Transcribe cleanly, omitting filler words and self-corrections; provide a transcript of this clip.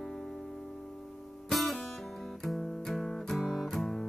(no speech)